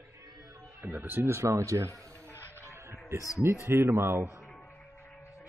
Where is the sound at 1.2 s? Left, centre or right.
Right.